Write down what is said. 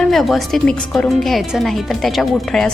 व्यवस्थित मिक्स करून घ्यायचं, नाही तर त्याच्या गुठळ्या.